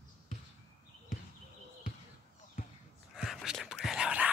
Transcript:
Muslim pule.